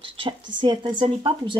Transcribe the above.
To check to see if there's any bubbles.